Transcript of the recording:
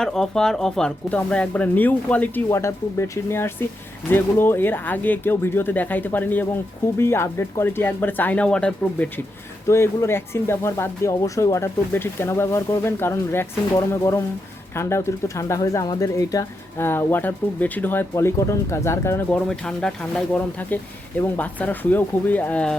Offer offer. তো আমরা একবারে new quality waterproof bedsheet নিয়ে আসছি, যেগুলো এর আগে কেউ ভিডিওতে দেখাইতে পারেনি এবং খুবই আপডেট কোয়ালিটি, একবারে China waterproof bedsheet. তো এগুলো র্যাক্সিন ব্যবহার বাদ দিয়ে অবশ্যই ওয়াটারপ্রুফ বেডশিট কেন ব্যবহার করবেন? কারণ র্যাক্সিন গরমে গরম, ঠান্ডা অতিরিক্ত ঠান্ডা হয়ে যায়। আমাদের এইটা ওয়াটারপ্রুফ বেডশিট হয় পলিকটন, যার কারণে গরমে ঠান্ডা, ঠান্ডায় গরম থাকে এবং বাচ্চারা শুয়েও খুবই